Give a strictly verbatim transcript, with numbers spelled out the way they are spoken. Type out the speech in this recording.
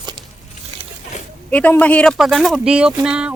Itong mahirap pag ano, diop na.